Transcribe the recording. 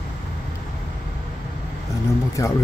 And then look out.